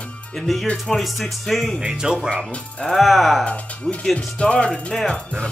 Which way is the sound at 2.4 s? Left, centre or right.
Left.